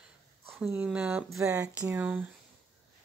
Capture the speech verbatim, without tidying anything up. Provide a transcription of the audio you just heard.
Clean up, vacuum.